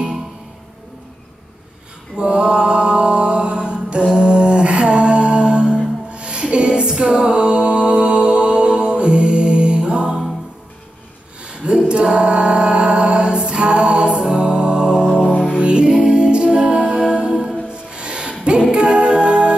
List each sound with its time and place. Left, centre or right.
2.1 s mantra: right
11.4 s a sound: right
12.0 s a capella: centre
14.3 s music: right